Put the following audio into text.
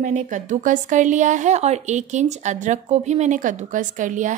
मैंने कद्दूकस कर लिया है और 1 इंच अदरक को भी मैंने कद्दूकस कर लिया।